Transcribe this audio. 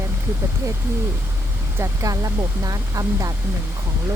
นด์คือประเทศที่ จัดการระบบน้ำอันดับหนึ่งของโลก